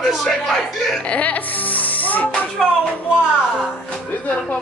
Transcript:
Shake like this. Paw Patrol, why? Is that a Paw